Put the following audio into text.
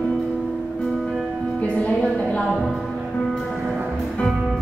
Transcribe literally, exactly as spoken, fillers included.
Que se le ha ido el teclado.